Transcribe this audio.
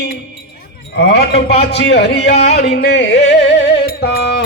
અન પાછી હરિયાળી ને.